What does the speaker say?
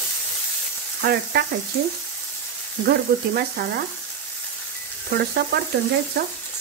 हळद टाकायची, घरगुती मसाला थोडंसं परतून घ्यायचं.